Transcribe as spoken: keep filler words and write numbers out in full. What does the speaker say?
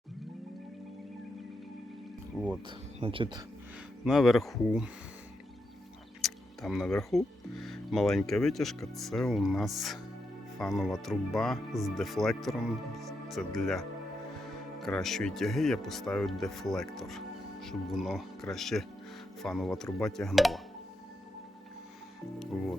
Вот, значить, наверху, там наверху маленька витяжка, це у нас фанова труба з дефлектором. Це для кращої тяги я поставив дефлектор, щоб воно краще фанова труба тягнула. Вот.